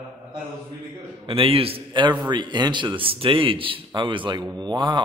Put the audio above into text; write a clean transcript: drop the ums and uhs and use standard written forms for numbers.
I thought it was really good. And they used every inch of the stage. I was like, wow.